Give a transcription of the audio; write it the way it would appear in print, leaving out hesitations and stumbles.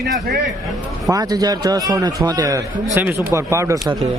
5676, semi super powder સાથે.